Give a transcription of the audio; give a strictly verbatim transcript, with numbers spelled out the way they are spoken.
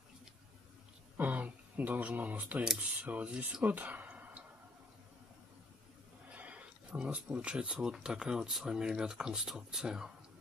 Должно у нас стоять все вот здесь вот. У нас получается вот такая вот с вами, ребят, конструкция.